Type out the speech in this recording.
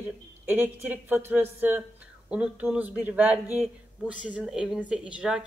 Elektrik faturası, unuttuğunuz bir vergi, bu sizin evinize icra.